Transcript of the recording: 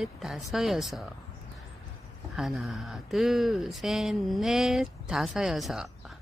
다섯, 여섯. 하나, 둘, 셋, 넷, 다섯, 여섯.